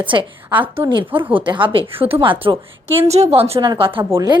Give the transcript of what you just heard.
আত্মনির্ভর হতে হবে, শুধুমাত্র কেন্দ্রীয় বঞ্চনার কথা বললে।